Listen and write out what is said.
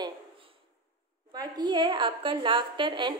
बाकी है आपका लाफ्टर एंड।